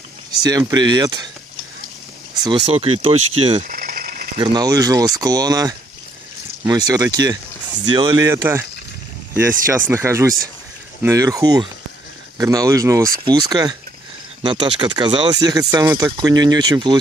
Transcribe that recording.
Всем привет! С высокой точки горнолыжного склона мы все-таки сделали это. Я сейчас нахожусь наверху горнолыжного спуска. Наташка отказалась ехать со мной, так как у нее не очень получилось.